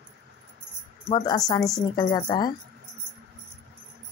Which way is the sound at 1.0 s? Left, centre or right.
Centre.